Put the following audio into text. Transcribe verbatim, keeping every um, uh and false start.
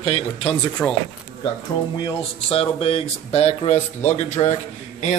Paint with tons of chrome. Got chrome wheels, saddlebags, backrest, luggage rack, and